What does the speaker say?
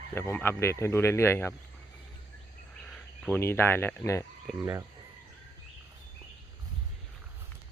เดี๋ยวผมอัปเดตให้ดูเรื่อยๆครับ ภูนี้ได้แล้วเนี่ยเต็มแล้ว